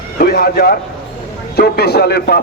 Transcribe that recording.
2024 সালের 5।